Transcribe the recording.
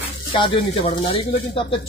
কাজও নিতে পারবেন। আর এগুলো কিন্তু আপনার।